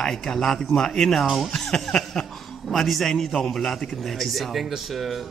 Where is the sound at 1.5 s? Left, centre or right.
Centre.